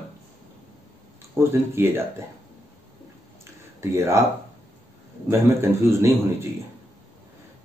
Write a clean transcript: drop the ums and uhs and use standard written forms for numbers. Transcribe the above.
उस दिन किए जाते हैं। तो ये रात में हमें कंफ्यूज नहीं होनी चाहिए।